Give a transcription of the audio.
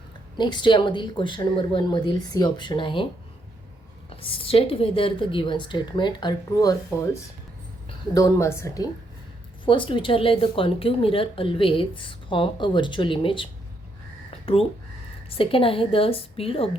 Next यामधील question number वनमधील C option आहे, state whether the given statement are true or false, 2 मार्क्ससाठी. First विचारलं आहे, the concave mirror always form a virtual image, true. Second आहे, the speed of